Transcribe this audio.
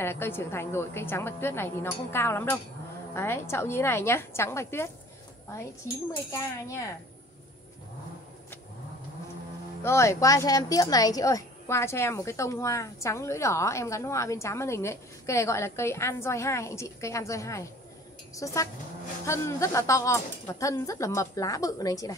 Là cây trưởng thành rồi, cây trắng bạch tuyết này thì nó không cao lắm đâu. Đấy, chậu như thế này nhá, trắng bạch tuyết. Đấy, 90k nha. Rồi, qua cho em tiếp này anh chị ơi. Qua cho em một cái tông hoa trắng lưỡi đỏ, em gắn hoa bên trái màn hình đấy. Cây này gọi là cây Android 2 anh chị, cây Android 2 này. Xuất sắc. Thân rất là to và thân rất là mập, lá bự này anh chị này.